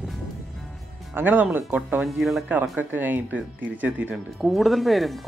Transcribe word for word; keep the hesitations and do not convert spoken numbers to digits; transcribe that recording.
അങ്ങനെ നമ്മൾ കൊട്ടവഞ്ചിയിലുള്ള കറക്കൊക്കെ കഴിഞ്ഞിട്ട് തിരിച്ചെത്തിയിട്ടുണ്ട്. കൂടുതൽ പേരും.